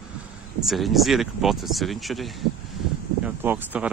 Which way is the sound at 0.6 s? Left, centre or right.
Centre.